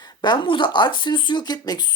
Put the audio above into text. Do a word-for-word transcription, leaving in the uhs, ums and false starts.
Ben burada arc sinüsü yok etmek istiyorum.